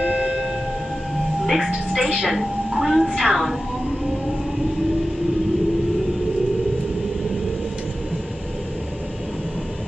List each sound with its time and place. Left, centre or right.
0.0 s train: centre
1.4 s music: centre
2.0 s a woman's voice: centre